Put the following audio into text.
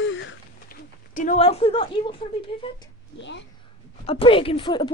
Do you know what else we got you? What's going to be perfect? Yeah. A big inflatable.